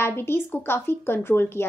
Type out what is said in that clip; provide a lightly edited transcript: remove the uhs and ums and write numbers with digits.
Diabetes को काफ़ी control किया।